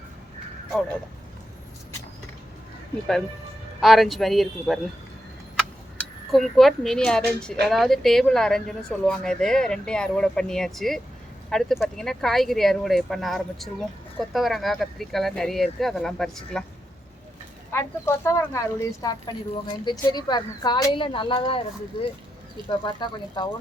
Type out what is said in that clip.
அவ்வளோதான். இங்கே பாருங்க, ஆரஞ்சு மாதிரி இருக்குது பாருங்க. கும்குவாட் மினி ஆரஞ்சு, அதாவது டேபிள் ஆரஞ்சுன்னு சொல்லுவாங்க. இது ரெண்டையும் அறுவடை பண்ணியாச்சு. அடுத்து பார்த்தீங்கன்னா காய்கறி அறுவடை பண்ண ஆரம்பிச்சிருவோம். கொத்தவரங்காய், கத்திரிக்காய்லாம் நிறைய இருக்குது, அதெல்லாம் பறிச்சுக்கலாம். அடுத்து கொத்தவரங்காய் அறுவடையை ஸ்டார்ட் பண்ணிடுவோங்க. இந்த செடி பாருங்க, காலையில் நல்லா தான் இருந்தது, இப்போ பார்த்தா கொஞ்சம் தவண்டு.